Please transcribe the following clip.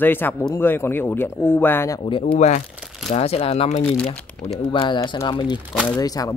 Dây sạc 40, còn cái ổ điện U3 nhá, ổ điện U3 giá sẽ là 50.000 nhá. Ổ điện U3 giá sẽ 50.000, còn là dây sạc là.